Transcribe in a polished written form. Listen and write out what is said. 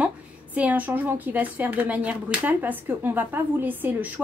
C'est un changement qui va se faire de manière brutale parce qu'on ne va pas vous laisser le choix.